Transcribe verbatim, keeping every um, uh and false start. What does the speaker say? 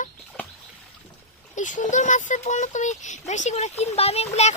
এই সুন্দর মাছের পোনা তুমি বেশি করে কিনবা। আমি এগুলো।